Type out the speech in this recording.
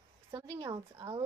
Something else, I'll